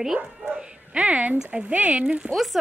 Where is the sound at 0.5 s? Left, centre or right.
Right.